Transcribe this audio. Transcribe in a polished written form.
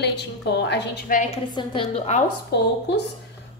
Leite em pó, a gente vai acrescentando aos poucos.